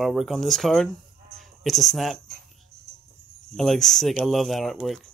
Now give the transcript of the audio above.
Artwork on this card, it's a snap. I look sick. I love that artwork.